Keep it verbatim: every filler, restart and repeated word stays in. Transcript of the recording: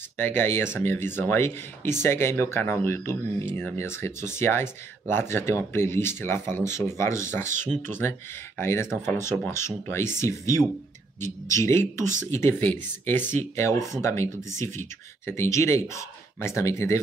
Pega aí essa minha visão aí e segue aí meu canal no YouTube, nas minhas redes sociais. Lá já tem uma playlist lá falando sobre vários assuntos, né? Aí nós estamos falando sobre um assunto aí civil, de direitos e deveres. Esse é o fundamento desse vídeo. Você tem direitos, mas também tem deveres.